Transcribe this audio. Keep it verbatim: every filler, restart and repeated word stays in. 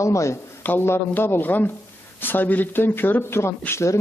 Алмай, къалларында болгъан, сабийликден көрүп тургъан ишлерин.